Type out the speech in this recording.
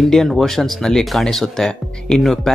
Indian oceans ನಲ್ಲಿ ಕಾಣಿಸುತ್ತೆ. ಇನ್ನು.